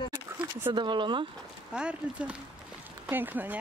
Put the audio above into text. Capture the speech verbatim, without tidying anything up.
Zadowolona? Bardzo. Piękne, nie?